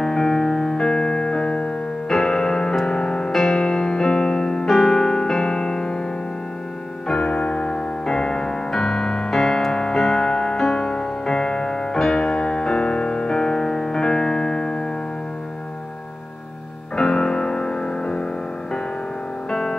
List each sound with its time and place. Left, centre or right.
0.0 s music: centre
3.3 s music: centre
4.6 s music: centre
7.1 s music: left
8.7 s piano: centre
12.0 s music: centre
16.9 s music: centre